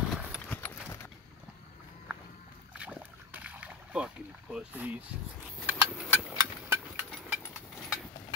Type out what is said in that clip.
Fucking pussies.